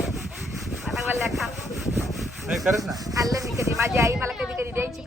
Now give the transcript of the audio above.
मला बोलल्या खा. नाही, खरंच ना. खाल्लं मी कधी. माझी आई मला कधी कधी द्यायची.